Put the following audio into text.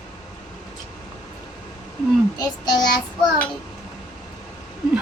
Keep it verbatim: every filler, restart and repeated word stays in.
Mm. There's the last one.